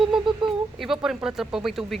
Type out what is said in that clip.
Mababaw. Iba pa rin pala pag may tubig.